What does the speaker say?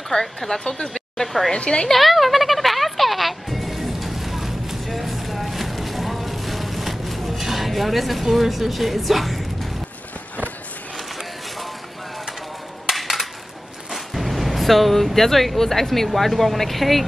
Cart, because I told this bitch the cart and she's like, no, we're gonna get a basket. Yo, this influencer shit is hard. So Desiree was asking me, why do I want a cake?